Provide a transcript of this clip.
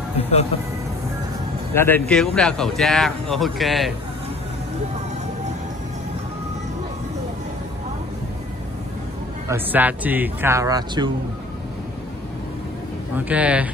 Gia đình kia cũng đeo khẩu trang. Ok. Asachi Karachu. Ok.